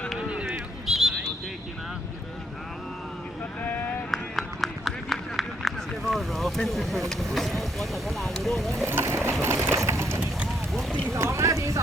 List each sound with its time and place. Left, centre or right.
0.2 s a sound: centre
3.6 s sheep: left
4.1 s run: centre
6.6 s speech: centre
8.9 s a sound: right
9.4 s sewing machine: right
11.1 s speech: right